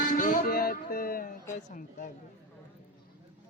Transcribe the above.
ते आहेत काय सांगता?